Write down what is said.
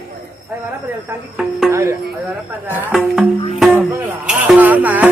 அது வரப்ப தங்கச்சி. அது வரப்படுறா. ஆமா.